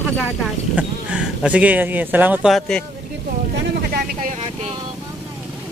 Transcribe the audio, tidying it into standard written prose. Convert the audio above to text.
Kagatas. Ah, sige, sige. Salamat po, ate. Sige po, sana makadami kayo, ate.